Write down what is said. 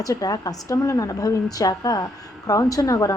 అచట కష్టములను అనుభవించాక క్రౌంచనగరం.